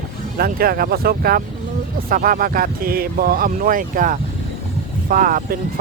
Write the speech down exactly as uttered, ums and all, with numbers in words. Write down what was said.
หลังเทื่อกับประสบกับ สภาพอากาศที่บ่อำนวยกะ ฟ้าเป็น